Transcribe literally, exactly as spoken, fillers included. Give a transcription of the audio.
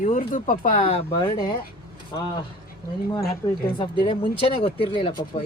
ಇವ್ರದ್ದು ಪಾಪ birthday. Many more happy returns of the day. ಮುಂಚೆನೆ ಗೊತ್ತಿರ್ಲಿಲ್ಲ ಪಾಪ.